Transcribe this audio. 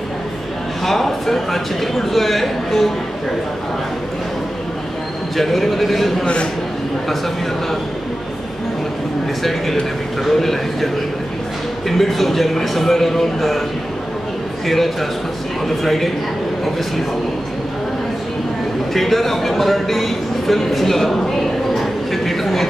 हा चित्रपट जो आहे तो जानेवारीमध्ये रिलीज होणार आहे असं मी आता डिसाईड केलेलं आहे, मी ठरवलेलं आहे जानेवारीमध्ये, in mids of January, somewhere around 13च्या आसपास, on a Friday obviously. Theatre आपल्या मराठी फिल्म्सला ते थिएटर.